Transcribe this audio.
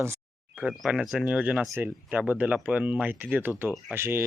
खत पाण्याचं नियोजन असेल त्याबद्दल आपण माहिती देत होतो. असे.